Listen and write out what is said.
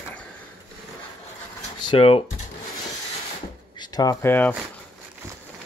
So, top half.